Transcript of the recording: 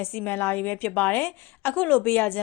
စီမံလာပြီပဲဖြစ်ပါတယ်။အခုလိုပေးရခြင်း